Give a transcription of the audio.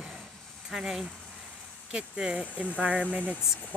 Kind of get the environment. It's